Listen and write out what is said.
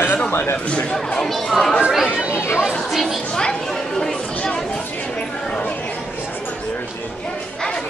I don't mind having a picture. There's the.